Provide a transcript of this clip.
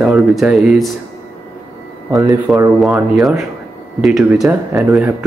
Our visa is only for 1 year, D2 visa, and we have to